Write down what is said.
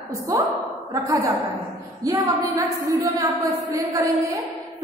उसको रखा जाता है। ये हम अपनी नेक्स्ट वीडियो में आपको एक्सप्लेन करेंगे।